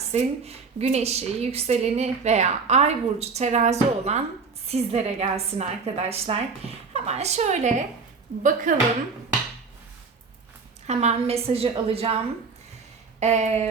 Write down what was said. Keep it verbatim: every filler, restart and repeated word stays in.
Güneşi, yükseleni veya ay burcu terazi olan sizlere gelsin arkadaşlar. Hemen şöyle bakalım. Hemen mesajı alacağım. Ee,